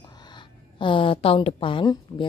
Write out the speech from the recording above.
tahun depan.